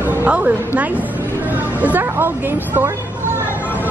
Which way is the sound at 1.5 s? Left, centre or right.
Right.